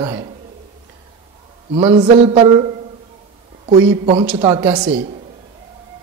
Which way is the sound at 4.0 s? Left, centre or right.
Centre.